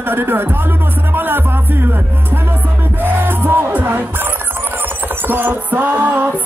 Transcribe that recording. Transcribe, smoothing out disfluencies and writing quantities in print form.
Under the dirt. All who know say them alive and feel it. Tell us something grateful like stop, stop.